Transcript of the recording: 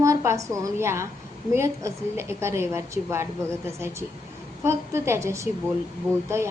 सोमवारपासून या मिळत असलेल्या एका रविवारची वाट बघत असायची, फक्त त्याच्याशी बोलता.